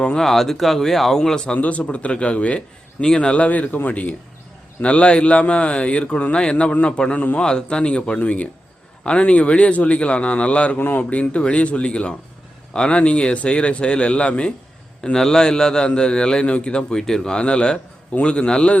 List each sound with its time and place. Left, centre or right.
0.0 s a man's voice: centre
0.3 s speech: centre
1.5 s a man's voice: left
10.8 s speech: left
11.1 s a man's voice: left